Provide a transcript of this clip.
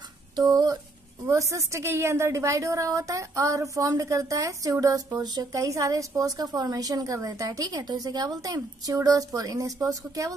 तो वो सिस्ट के ही अंदर डिवाइड हो रहा होता है और फॉर्म्ड करता है स्यूडोस्पोर्स, जो कई सारे स्पोर्स का फॉर्मेशन कर देता है, ठीक है। तो इसे क्या बोलते हैं? स्यूडोस्पोर। इन स्पोर्स को क्या बोलते हैं?